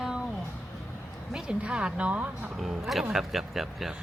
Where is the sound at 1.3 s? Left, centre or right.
Centre.